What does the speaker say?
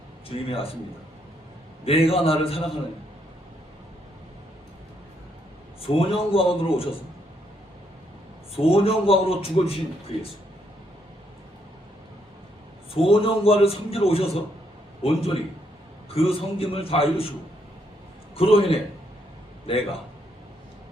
주님이 아십니다. 내가 나를 사랑하느냐. 소년관으로 오셔서 소년관으로 죽어주신 그 예수, 소년관을 섬기러 오셔서 온전히 그 섬김을 다 이루시고 그로 인해 내가